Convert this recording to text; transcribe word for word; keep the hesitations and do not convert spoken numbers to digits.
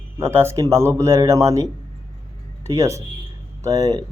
না, তাসকিন ভালো প্লেয়ার এটা মানি, ঠিক আছে। তাই।